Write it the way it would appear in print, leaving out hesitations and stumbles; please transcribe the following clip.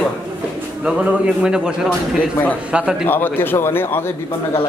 लगभग एक महिना बसेर अनि फेरि 7-8 दिन। अब त्यसो भने अझै विपन्नका।